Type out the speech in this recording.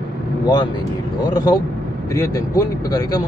Oamenilor au prieteni buni pe care îi cheamă.